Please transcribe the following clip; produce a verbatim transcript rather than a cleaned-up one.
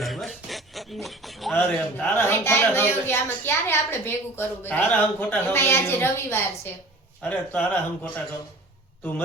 બસ. અરે એમ તારા હમ હવે ટાઈમ વયો ખોટા ખાવ. ગયો, આમાં ક્યારે આપણે ભેગું કરવું બધું? તારા હમ ખોટા ખાવ. એમાંય આજે રવિવાર છે. અરે તારા હમ ખોટા ખાવ તું.